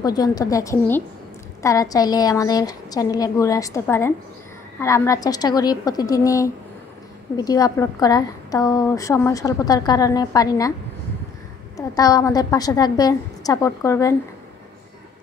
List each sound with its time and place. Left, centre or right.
0.0 s a woman's voice: centre
11.7 s a woman's voice: centre